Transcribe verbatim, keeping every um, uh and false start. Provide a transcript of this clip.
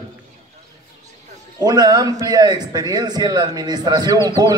Una amplia experiencia en la administración pública.